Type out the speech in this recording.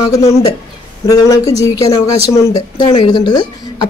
ആകുന്നുണ്ട്, മൃഗങ്ങൾക്ക് ജീവിക്കാൻ അവകാശമുണ്ട്, ഇതാണ് എഴുതേണ്ടത്.